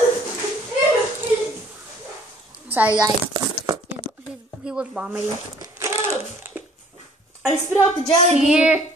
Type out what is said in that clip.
Sorry, guys. He was vomiting. I spit out the jelly bean. Here.